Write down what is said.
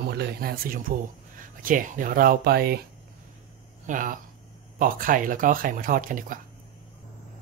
หมดเลยนะสีชมพูโอเคเดี๋ยวเราไป ปอกไข่แล้วก็ไข่มาทอดกันดีกว่า